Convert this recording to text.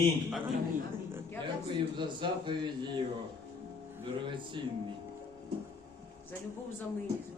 Амінь. Дякуємо за заповіді Його, дорогоцінні. За любов, за милість.